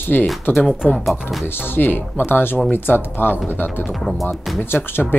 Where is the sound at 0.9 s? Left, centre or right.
Centre.